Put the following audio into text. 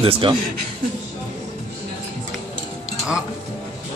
ですか？あ。